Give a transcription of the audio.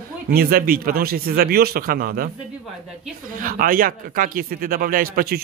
Не забить, потому что если забьешь, то хана, да? Не забивай, да. Тесто должно быть А как если ты добавляешь по чуть-чуть?